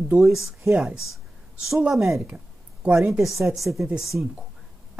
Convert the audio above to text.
R$ 2. Sul América, 47,75.